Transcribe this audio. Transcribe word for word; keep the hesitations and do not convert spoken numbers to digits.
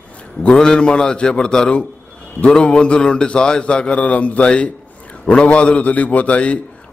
గృహ నిర్మాణాలు చేపడతారు. దూరపు బంధువుల నుండి సహాయ సహకారాలు అందుతాయి. రుణబాధలు తొలగిపోతాయి.